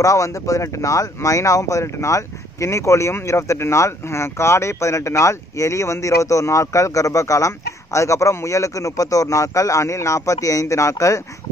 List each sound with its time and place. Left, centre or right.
0.0 s speech: left